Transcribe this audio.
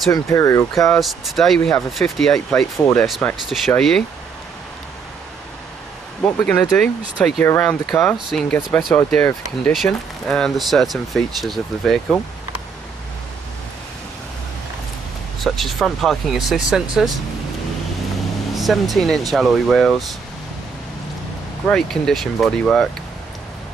To Imperial Cars. Today we have a 58 plate Ford S-Max to show you. What we're going to do is take you around the car so you can get a better idea of the condition and the certain features of the vehicle, such as front parking assist sensors, 17-inch alloy wheels, great condition bodywork.